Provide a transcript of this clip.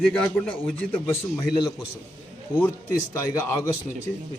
ఇది కాకుండా ఉచిత బస్సు మహిళల కోసం పూర్తి స్థాయిగా ఆగస్టు నుంచి.